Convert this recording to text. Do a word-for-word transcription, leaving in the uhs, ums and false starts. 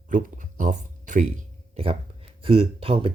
Group of three นะครับ คือท่องเป็น